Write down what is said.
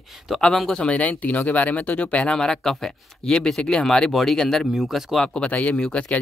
तो अब हमको समझना है इन तीनों के बारे में। तो जो पहला हमारा कफ है, ये बेसिकली हमारी बॉडी के अंदर म्यूकस को, आपको बताइए म्यूकस क्या।